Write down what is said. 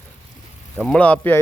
നമ്മൾ ഹാപ്പിയായി.